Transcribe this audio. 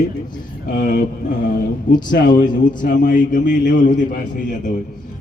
ઉત્સાહ હોય છે, ઉત્સાહમાં એ ગમે એ લેવલ સુધી પાસ થઈ જતા હોય.